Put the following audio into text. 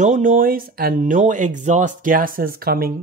No noise and no exhaust gases coming